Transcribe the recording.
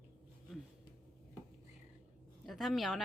แต่ถ้าเหมียวนะ